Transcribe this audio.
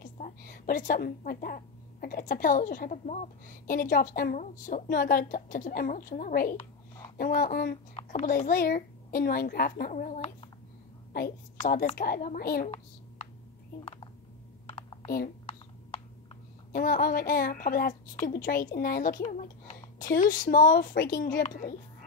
Is that? But it's something like that. Like it's a pillager type of mob, and it drops emeralds. So no, I got a tons of emeralds from that raid. And well, a couple days later, in Minecraft, not real life, I saw this guy about my animals. Animals. And well, I was like, probably has stupid traits. And then I look here, I'm like, two small freaking drip leaf.